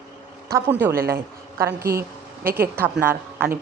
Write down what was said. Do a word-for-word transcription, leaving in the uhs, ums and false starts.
थापून ठेवलेले आहेत, कारण की एक एक थापणार आणि.